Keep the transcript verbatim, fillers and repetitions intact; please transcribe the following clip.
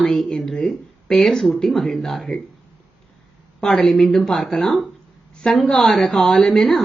என்று பெயர் சூட்டி மகிழ்ந்தார்கள். பாடலை மீண்டும் பார்க்கலாம். சங்கார காலமென.